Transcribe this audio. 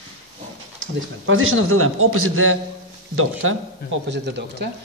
This one. Position of the lamp opposite the doctor. Opposite the doctor.